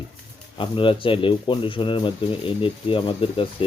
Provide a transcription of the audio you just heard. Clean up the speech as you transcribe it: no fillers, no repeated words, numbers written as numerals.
আপনারা চাইলেও কন্ডিশনের মাধ্যমে এই নেটটি আমাদের কাছে।